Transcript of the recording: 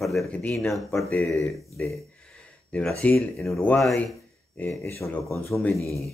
Parte de Argentina, parte de Brasil, en Uruguay, ellos lo consumen y